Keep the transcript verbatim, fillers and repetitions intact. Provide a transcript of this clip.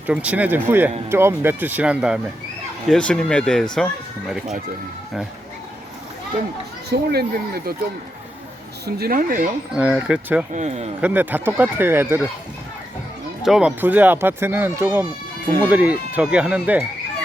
좀 친해진 후에 좀 몇 주 지난 다음에 예수님에 대해서 뭐 이렇게. 맞아요. 예. 좀 서울랜드인데도 좀 순진하네요. 예, 그렇죠. 예. 근데 다 똑같아요, 애들은. 좀 부자 아파트는 조금 부모들이 저기 하는데.